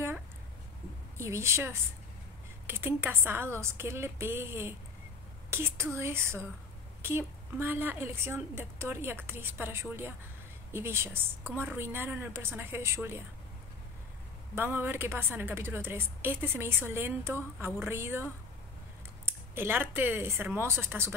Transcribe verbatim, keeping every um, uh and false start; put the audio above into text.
Y Vicious, que estén casados, que él le pegue. ¿Qué es todo eso? Qué mala elección de actor y actriz para Julia y Vicious. ¿Cómo arruinaron el personaje de Julia? Vamos a ver qué pasa en el capítulo tres. Este se me hizo lento, aburrido. El arte es hermoso, está súper